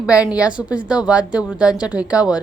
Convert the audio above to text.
Band या सुप्रसिद्ध वाद्यवृंदाच्या ठेक्यावर.